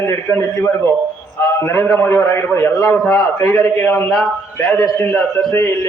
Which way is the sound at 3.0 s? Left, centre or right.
Centre.